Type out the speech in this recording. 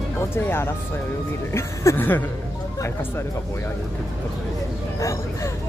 어제 알았어요, 여기를. 알카사르가 뭐야 이렇게 묻던.